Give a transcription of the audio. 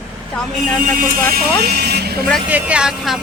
Chowmein রান্না করবো এখন। তোমরা কে কে খাবে?